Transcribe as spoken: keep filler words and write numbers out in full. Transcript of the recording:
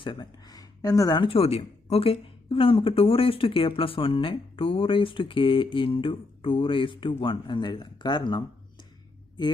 Seven എന്നതാണ് ചോദ്യം. Okay, ഇവിടെ നമുക്ക് two raise to k plus വണ്ണിനെ two raise to k into two raise to one എന്നെഴുതാം. കാരണം.